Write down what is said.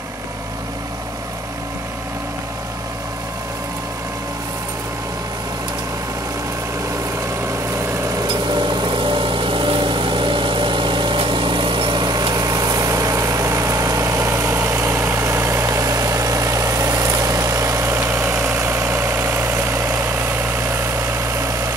(no speech)